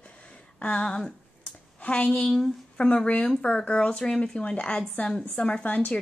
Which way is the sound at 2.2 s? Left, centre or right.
Centre.